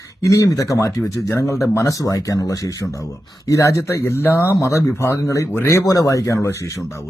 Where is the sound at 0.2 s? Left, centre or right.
Left.